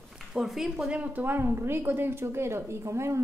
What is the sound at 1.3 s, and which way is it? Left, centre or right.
A woman's voice, right.